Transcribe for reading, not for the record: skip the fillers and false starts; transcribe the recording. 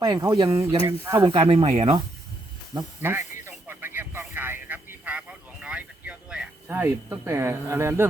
ป้งเขายังเข้าวงการใหม่ๆอ่ะเนาะ น้องน้อง ใช่ที่ส่งกดมาเยี่ยมกองถ่ายครับที่พาพ่อหลวงน้อยไปเที่ยวด้วยอ่ะ ใช่ตั้งแต่อะไรเรื่อง